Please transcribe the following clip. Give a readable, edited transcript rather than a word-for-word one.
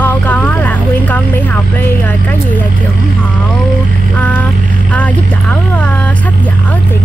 Cô con là khuyên con đi học đi, rồi có gì là trường ủng hộ, giúp đỡ sách vở tiền.